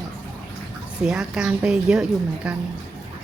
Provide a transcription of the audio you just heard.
เสียอาการไปเยอะอยู่เหมือนกัน